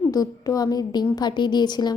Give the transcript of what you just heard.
দুটো আমি ডিম ফাটিয়ে দিয়েছিলাম।